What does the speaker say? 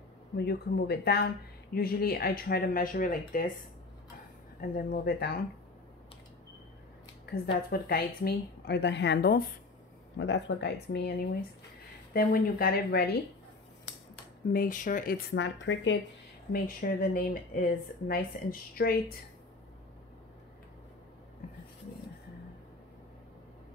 Well, you can move it down. Usually I try to measure it like this and then move it down, because that's what guides me, or the handles. Well, that's what guides me anyways. Then when you got it ready, make sure it's not crooked. Make sure the name is nice and straight.